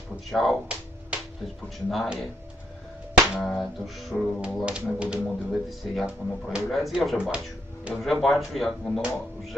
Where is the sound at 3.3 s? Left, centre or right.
Centre.